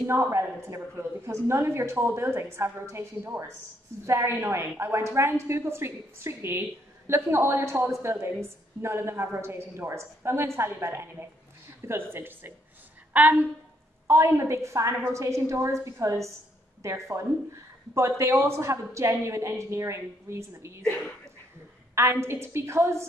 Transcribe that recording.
Not relevant to Liverpool because none of your tall buildings have rotating doors. Very annoying. I went around Google Street View, looking at all your tallest buildings, none of them have rotating doors. But I'm going to tell you about it anyway, because it's interesting. I'm a big fan of rotating doors because they're fun, but they also have a genuine engineering reason that we use them. And it's because